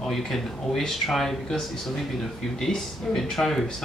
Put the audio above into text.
Or you can always try, because it's only been a few days, you can try with